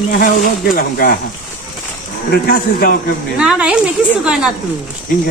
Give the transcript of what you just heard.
গেলাম গা, কাছে যাও কেমনে? না না, এমনি কিছু কয় না তুই।